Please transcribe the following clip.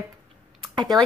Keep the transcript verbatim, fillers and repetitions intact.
I feel like